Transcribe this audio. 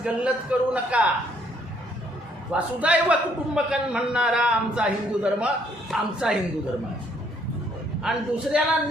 गल्लत करू नका. वासुदैव कुटुंबकम म्हणणारा आमचा हिंदू धर्म, आमचा हिंदू धर्म आहे. आणि दुसऱ्याला.